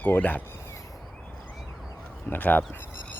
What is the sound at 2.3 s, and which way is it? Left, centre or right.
Speech, left.